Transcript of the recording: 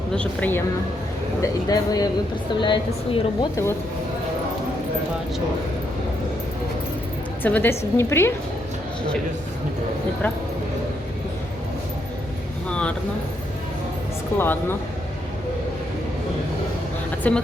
Дуже приємно. Де ви представляєте свої роботи? От бачу. Це ви десь у Дніпрі? Дніпра? Гарно. Складно. А це.